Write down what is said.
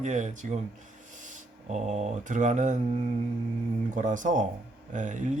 지금 들어가는 거라서 1,